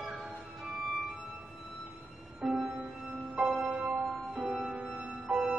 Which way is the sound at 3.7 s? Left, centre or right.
Right.